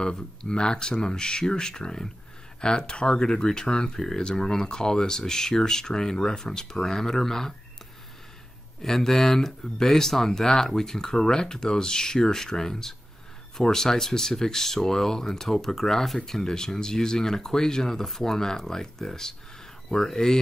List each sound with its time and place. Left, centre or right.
0.0 s speech: centre
8.8 s speech: centre